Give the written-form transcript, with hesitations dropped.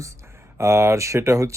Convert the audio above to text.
আর সেটা হচ্ছে।